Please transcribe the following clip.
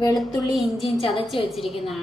വെളുത്തുള്ളി ഇഞ്ചിയും ചതച്ച് വെച്ചിരിക്കുന്നതാണ്.